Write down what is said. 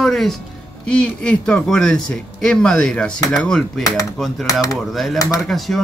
Y esto, acuérdense, en madera, si la golpean contra la borda de la embarcación,